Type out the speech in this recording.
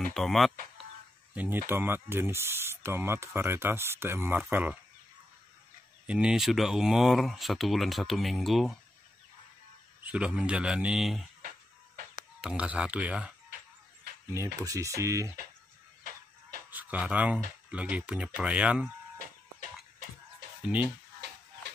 Tomat. Ini tomat jenis tomat varietas TM Marvel. Ini sudah umur 1 bulan 1 minggu, sudah menjalani tangga 1 ya. Ini posisi sekarang lagi penyepraian. Ini.